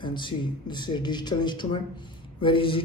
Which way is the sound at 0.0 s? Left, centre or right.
Centre.